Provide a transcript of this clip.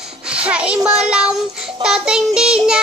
Hãy mở lòng tỏ tình đi nha.